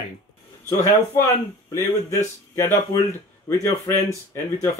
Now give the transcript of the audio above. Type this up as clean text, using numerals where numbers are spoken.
So have fun, play with this catapult with your friends and with your